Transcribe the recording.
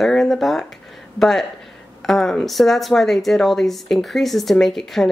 In the back, but so that's why they did all these increases to make it kind